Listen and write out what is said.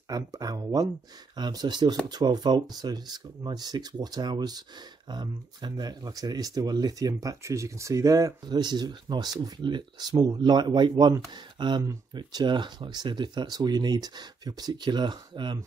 amp hour one. So still sort of 12 volts, so it's got 96 watt hours, and there, like I said, it is still a lithium battery, as you can see there. So this is a nice sort of small lightweight one, which like I said, if that's all you need for your particular